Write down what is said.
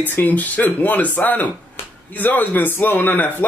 Team should want to sign him. He's always been slow and unathletic.